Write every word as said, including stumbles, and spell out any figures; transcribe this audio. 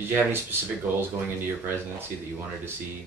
Did you have any specific goals going into your presidency that you wanted to see?